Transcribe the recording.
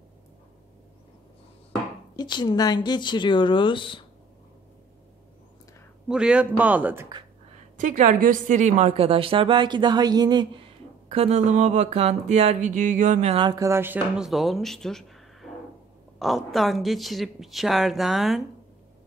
İçinden geçiriyoruz. Buraya bağladık. Tekrar göstereyim arkadaşlar. Belki daha yeni kanalıma bakan, diğer videoyu görmeyen arkadaşlarımız da olmuştur. Alttan geçirip içeriden.